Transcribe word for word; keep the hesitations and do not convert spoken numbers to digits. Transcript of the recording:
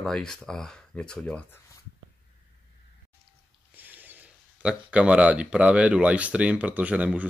Najíst a něco dělat. Tak kamarádi, právě jedu livestream, protože nemůžu.